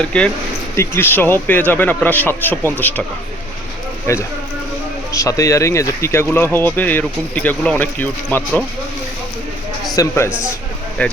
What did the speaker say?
টিকলি সহ পেয়ে যাবেন আপনারা 750 টাকা। এই যে সাথে ইয়ারিং, এই যে টিকাগুলো হবে এরকম, টিকাগুলো অনেক কিউট, মাত্র সেম প্রাইস। এই।